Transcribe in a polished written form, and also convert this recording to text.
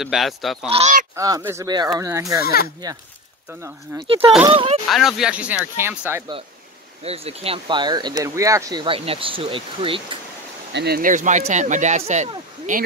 The bad stuff on it. This will be our own out here, and then, yeah. Don't know. I don't know if you actually seen our campsite, but there's the campfire, and then we're actually right next to a creek. And then there's my tent, my dad's tent.